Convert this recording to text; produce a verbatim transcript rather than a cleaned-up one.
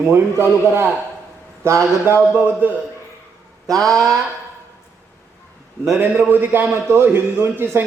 मोहीम चालू करा कागदाबद्दल का. नरेंद्र मोदी काय म्हणतो, हिंदूंची संख्या.